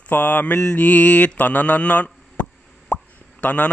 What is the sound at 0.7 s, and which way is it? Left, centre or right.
Speech, left.